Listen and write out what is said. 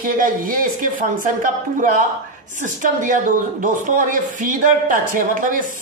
देखिएगा ये इसके फंक्शन का पूरा सिस्टम दिया दोस्तों, और ये फीदर टच है, मतलब ये।